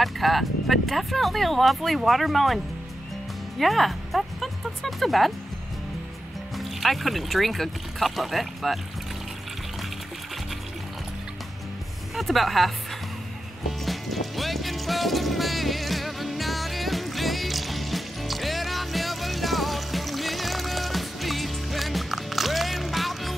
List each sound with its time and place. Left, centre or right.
0.0 s speech: centre
6.6 s speech: centre
12.2 s speech: centre
13.8 s music: centre